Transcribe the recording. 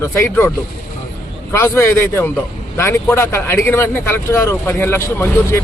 Side road causeway ఏదైతే ఉందో దానికి కూడా అడిగిన వెంటనే కలెక్టర్ గారు 15 లక్షలు మంజూరు చేయడం.